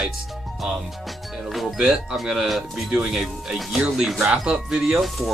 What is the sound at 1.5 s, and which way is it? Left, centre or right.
Speech, centre.